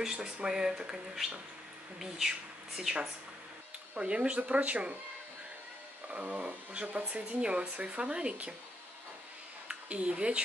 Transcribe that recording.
Сущность моя — это, конечно, бич сейчас. Ой, я, между прочим, уже подсоединила свои фонарики. И вечером.